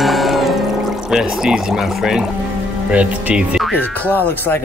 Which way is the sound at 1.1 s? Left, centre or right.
Centre.